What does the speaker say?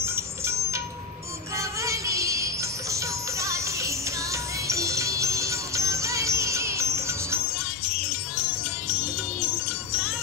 उगवली शुक्राची चांदणी, उगवली शुक्राची चांदणी.